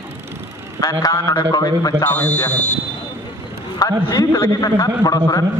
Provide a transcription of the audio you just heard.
ᱢᱮᱱᱠᱷᱟᱱ ᱱᱚᱰᱮ ᱜᱳᱵᱤᱱ ᱵᱟᱧᱪᱟᱣ ᱦᱩᱭᱩᱜ ᱛᱟᱭᱟ। ᱟᱨ ᱡᱤᱛ ᱞᱟᱹᱜᱤᱫ ᱢᱮᱱᱠᱷᱟᱱ ᱵᱚᱲᱚ ᱥᱚᱨᱮᱱ।